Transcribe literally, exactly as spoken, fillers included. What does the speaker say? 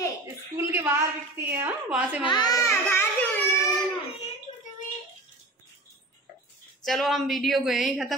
School के बाहर बिकती है, हाँ, वहां से मंगा लेना। हाँ, बाहर से मंगा लेना। चलो हम वीडियो को यहीं खत्म।